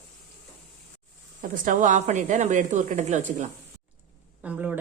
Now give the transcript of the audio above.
இப்போ stove off பண்ணிவிட்டு நம்ம எடுத்து ஒரு கிண்ணத்தில் வச்சுக்கலாம். நம்மளோட.